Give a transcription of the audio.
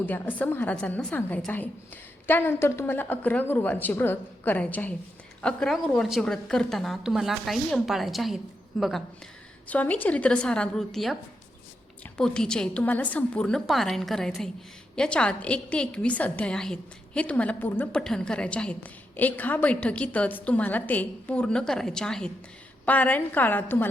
द्या असं महाराजांना सांगायचं आहे. त्यानंतर तुम्हाला 11 गुरुवारचे व्रत करायचे आहे. 11 गुरुवारचे व्रत करताना तुम्हाला काही नियम पाळायचे आहेत बघा. स्वामी चरित्र सारामृत या पोथीचे तुम्हाला संपूर्ण पारायण करायचं आहे. याच्यात 1 ते 21 अध्याय आहेत. हे तुम्हाला पूर्ण पठण करायचे आहेत. एका बैठकीतच तुम्हाला ते पूर्ण करायचे आहेत. पारायण काळात तुम्हाला.